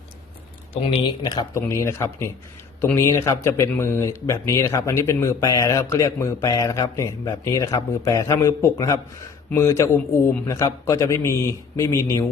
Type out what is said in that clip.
ตรงนี้นะครับ ตรงนี้นะครับนี่ตรงนี้นะครับจะเป็นมือแบบนี้นะครับ อันนี้เป็นมือแปรนะครับเขาเรียกมือแปรนะครับนี่แบบนี้นะครับ มือแปรถ้ามือปุกนะครับ มือจะอุ้มๆนะครับ ก็จะไม่มีนิ้ว